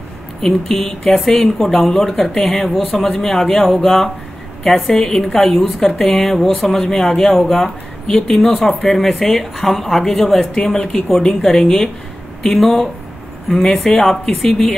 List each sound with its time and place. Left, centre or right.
0.4 s a woman's voice: centre
8.4 s a woman's voice: centre
13.5 s speech: centre
14.0 s speech: centre